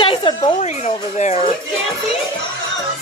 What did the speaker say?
Guys are boring over there. Dancing.